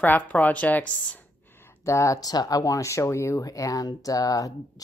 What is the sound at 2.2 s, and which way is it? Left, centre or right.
Speech, left.